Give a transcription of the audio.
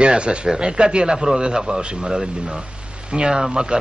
Τι να σας φέρω; Κάτι ελαφρό δεν θα φάω σήμερα, δεν πεινάω. Μια μακαρονάδα.